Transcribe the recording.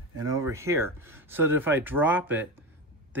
And over here, so that if I drop it,